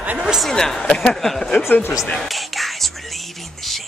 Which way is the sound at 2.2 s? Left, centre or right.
Centre.